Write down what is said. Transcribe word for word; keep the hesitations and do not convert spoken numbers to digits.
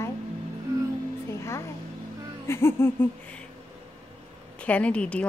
Hi. Say hi. Hi. Kennedy, do you